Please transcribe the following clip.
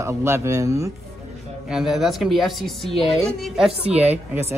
11th. And that's going to be FCA, I guess.